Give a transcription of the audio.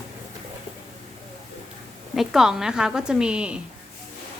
ในกล่องนะคะก็จะมี